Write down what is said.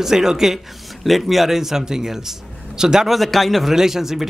Said, okay, let me arrange something else. So that was the kind of relationship.